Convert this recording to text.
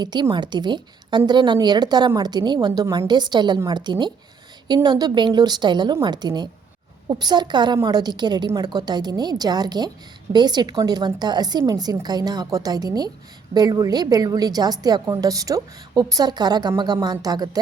ರೀತಿ ಮಾಡ್ತೀವಿ. ಅಂದರೆ ನಾನು ಎರಡು ಥರ ಮಾಡ್ತೀನಿ. ಒಂದು ಮಂಡ್ಯ ಸ್ಟೈಲಲ್ಲಿ ಮಾಡ್ತೀನಿ, ಇನ್ನೊಂದು ಬೆಂಗಳೂರು ಸ್ಟೈಲಲ್ಲೂ ಮಾಡ್ತೀನಿ. ಉಪ್ಸಾರು ಖಾರ ಮಾಡೋದಕ್ಕೆ ರೆಡಿ ಮಾಡ್ಕೋತಾ ಇದ್ದೀನಿ. ಜಾರ್ಗೆ ಬೇಯಿಸಿಟ್ಕೊಂಡಿರುವಂಥ ಹಸಿ ಮೆಣಸಿನ್ಕಾಯಿನ ಹಾಕೋತಾ ಇದ್ದೀನಿ. ಬೆಳ್ಳುಳ್ಳಿ ಜಾಸ್ತಿ ಹಾಕ್ಕೊಂಡಷ್ಟು ಉಪ್ಸಾರು ಖಾರ ಘಮ ಘಮ ಅಂತ ಆಗುತ್ತೆ.